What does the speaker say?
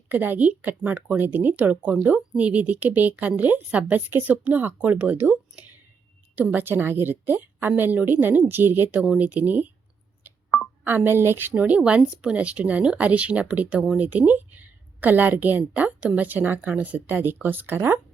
ಚಿಕ್ಕದಾಗಿ ಕಟ್ ಮಾಡ್ಕೊಂಡಿದ್ದೀನಿ ತೊಳ್ಕೊಂಡು. ನೀವು ಇದಕ್ಕೆ ಬೇಕಂದರೆ ಸಬ್ಬಸಿಗೆ ಸೊಪ್ಪನ್ನು ಹಾಕ್ಕೊಳ್ಬೋದು, ತುಂಬ ಚೆನ್ನಾಗಿರುತ್ತೆ. ಆಮೇಲೆ ನೋಡಿ, ನಾನು ಜೀರಿಗೆ ತೊಗೊಂಡಿದ್ದೀನಿ. ಆಮೇಲೆ ನೆಕ್ಸ್ಟ್ ನೋಡಿ, 1 ಸ್ಪೂನಷ್ಟು ನಾನು ಅರಿಶಿಣ ಪುಡಿ ತೊಗೊಂಡಿದ್ದೀನಿ ಕಲರ್ಗೆ ಅಂತ, ತುಂಬ ಚೆನ್ನಾಗಿ ಕಾಣಿಸುತ್ತೆ ಅದಕ್ಕೋಸ್ಕರ.